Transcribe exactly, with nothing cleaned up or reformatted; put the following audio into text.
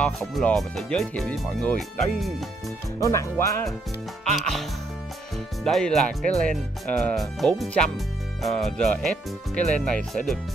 Khổng lồ và sẽ giới thiệu với mọi người. Đây, nó nặng quá. À, đây là cái lens uh, bốn trăm uh, rờ ép. Cái lens này sẽ được.